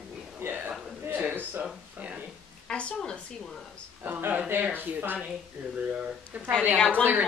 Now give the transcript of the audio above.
We had a lot of fun with them too. They're so funny. I still wanna see one of those. Oh, Oh, yeah, they're cute. funny. Yeah, they are. They They're probably on the got one. clearance.